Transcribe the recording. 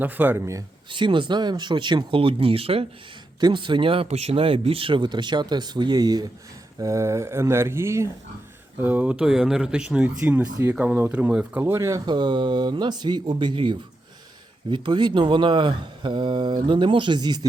На фермі. Всі ми знаємо, що чим холодніше, тим свиня починає більше витрачати своєї енергії, тої енергетичної цінності, яка вона отримує в калоріях, на свій обігрів. Відповідно, вона ну, не може з'їсти.